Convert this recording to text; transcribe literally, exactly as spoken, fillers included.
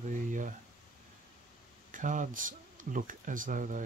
The uh, cards look as though they